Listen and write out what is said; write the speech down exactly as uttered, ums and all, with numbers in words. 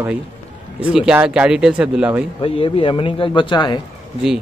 भाई इसकी क्या क्या डिटेल्स है अब्दुल्ला भाई? भाई ये भी एमनी का बच्चा है जी।